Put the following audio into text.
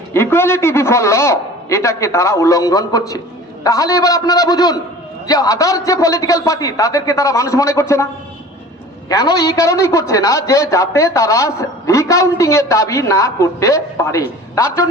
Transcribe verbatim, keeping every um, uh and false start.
Equality before law, এটাকে তারা উল্লঙ্ঘন করছে। তাহলে এবার আপনারা বুঝুন যে আদার যে পলিটিক্যাল পার্টি, তাদেরকে তারা মানুষ মনে করছে না। কেন? এই কারণেই করছে না যে যাতে তারা রিকাউন্টিং এর দাবি না করতে পারে, তার জন্য।